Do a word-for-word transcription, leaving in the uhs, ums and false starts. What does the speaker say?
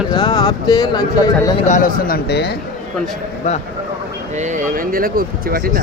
ఆపితే లంచ్. చల్లని గాలి వస్తుందంటే కొంచెం. బా. ఏ ఏమైంది? ఇలా పిచ్చి పట్టిందా?